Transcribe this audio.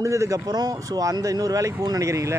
முடிஞ்சதுக்கப்புறம் ஸோ அந்த இன்னொரு வேலைக்கு போகணும்னு நினைக்கிறீங்களே.